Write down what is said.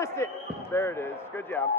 Missed it. There it is. Good job.